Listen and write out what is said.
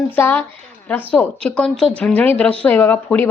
चा रस्सो, चिकनचो झणझणीत रस्सो. हे बघा फोडी.